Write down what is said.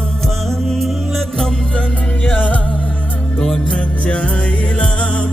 หวังและคำสัญญา ก่อนหักใจลา